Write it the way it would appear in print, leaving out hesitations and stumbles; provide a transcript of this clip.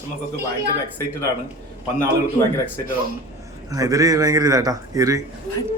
കസ്റ്റമേഴ്സൊക്കെ ഭയങ്കര എക്സൈറ്റഡ് ആണ്. വന്ന ആളുകൾക്ക് ഭയങ്കര എക്സൈറ്റഡ് ആണ്. ഇതൊരു ഭയങ്കര ഇതാട്ടാ ഈ ഒരു.